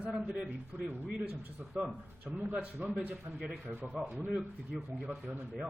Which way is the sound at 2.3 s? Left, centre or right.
Right.